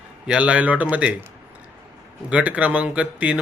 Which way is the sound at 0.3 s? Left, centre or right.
Centre.